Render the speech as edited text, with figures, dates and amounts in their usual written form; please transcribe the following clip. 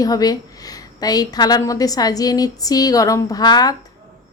হবে। তাই থালার মধ্যে সাজিয়ে নিচ্ছি গরম ভাত।